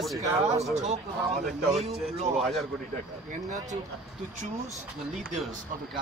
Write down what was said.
Discuss, talk about the new laws and to choose the leaders of the.